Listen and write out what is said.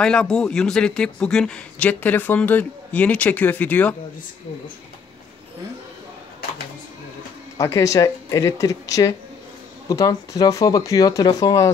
Hala bu Yunus Elektrik bugün cep telefonunda yeni çekiyor video. Daha riskli olur. Hı? Daha riskli olur. Arkadaşlar elektrikçi buradan trafo bakıyor. Trafo.